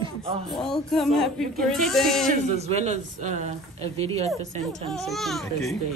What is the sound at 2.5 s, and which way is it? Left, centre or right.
Speech, right.